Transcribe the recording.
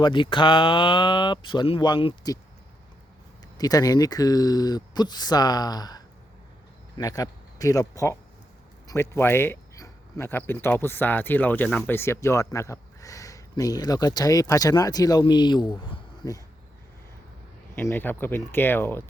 วัสดีครับ สวนวังจิก ที่ท่านเห็นนี่คือพุทรา นะครับ ที่เราเพาะ เม็ดไว้ นะครับ เป็นตอพุทราที่เราจะนำไปเสียบยอดนะครับ นี่เราก็ใช้ภาชนะที่เรามีอยู่นี่ เห็นไหมครับก็เป็นแก้ว